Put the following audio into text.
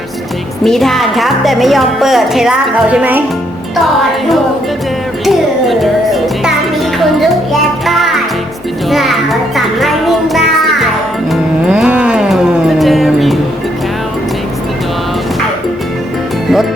มีถ่านครับ แต่ไม่ยอมเปิดใช้ลากเอาใช่ไหม ต่อหนูถือตามีคนลุกแยกได้ เราสามารถวิ่งได้ อืม รถ